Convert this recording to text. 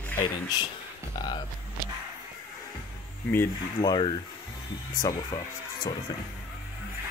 8-inch mid-low subwoofer sort of thing.